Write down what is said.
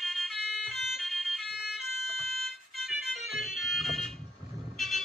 (no speech)